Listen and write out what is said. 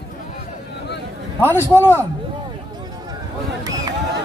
Алыш балбан.